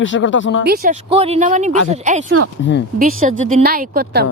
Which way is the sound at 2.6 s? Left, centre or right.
Left.